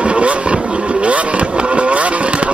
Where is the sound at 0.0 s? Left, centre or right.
Right.